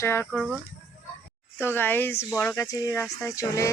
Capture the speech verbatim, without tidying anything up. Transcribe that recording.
Share করব। তো guys, বড় কাছারি রাস্তায় চলে।